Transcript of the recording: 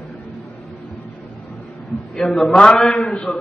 In the minds of